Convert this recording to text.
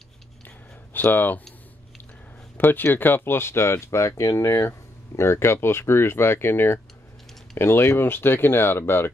So put you a couple of studs back in there, or a couple of screws back in there, and leave them sticking out about a